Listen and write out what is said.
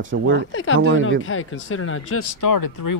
So where? I think I'm doing okay considering I just started 3